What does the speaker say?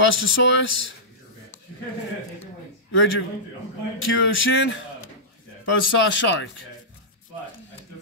Bustasaurus, Rage of Kyushin, Buzzsaw Shark.